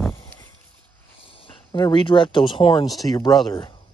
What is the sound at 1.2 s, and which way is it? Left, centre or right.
Speech, centre.